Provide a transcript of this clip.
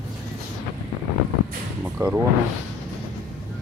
Макароны.